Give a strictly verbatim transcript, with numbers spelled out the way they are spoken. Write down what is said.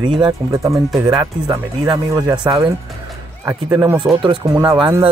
Medida completamente gratis la medida, amigos, ya saben. Aquí tenemos otro, es como una banda.